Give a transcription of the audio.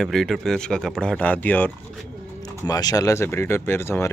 Breeder pairs का कपड़ा हटा दिया और माशाल्लाह से ब्रीडर पेयर्स हमारे।